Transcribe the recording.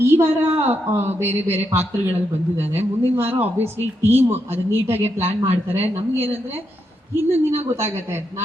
ಈ ವಾರ ಬೇರೆ ಬೇರೆ ಪಾತ್ರಗಳಲ್ಲಿ ಬಂದಿದ್ದಾರೆ. ಮುಂದಿನ ವಾರ ಆಬ್ವಿಯಸ್ಲಿ ಟೀಮ್ ಅದನ್ನ ನೀಟಾಗಿ ಪ್ಲಾನ್ ಮಾಡ್ತಾರೆ. ನಮ್ಗೇನಂದ್ರೆ ಹಿಂದಿನ ದಿನ ಗೊತ್ತಾಗತ್ತೆ.